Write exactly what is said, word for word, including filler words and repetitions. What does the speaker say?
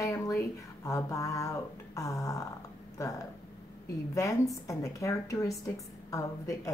Family about uh, the events and the characteristics of the